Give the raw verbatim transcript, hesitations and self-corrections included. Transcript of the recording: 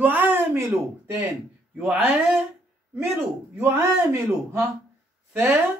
يعامل تاني، يعامل يعامل ها ثا.